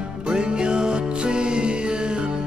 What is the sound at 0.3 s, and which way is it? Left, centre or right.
Music, right.